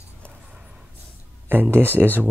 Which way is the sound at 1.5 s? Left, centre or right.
Right.